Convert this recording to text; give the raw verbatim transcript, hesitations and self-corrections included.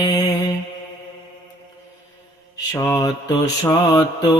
শত শত।